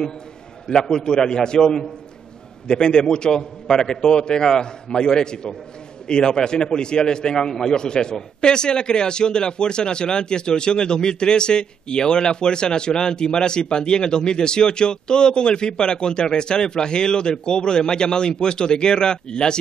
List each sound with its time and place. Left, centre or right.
0.8 s a man's voice: left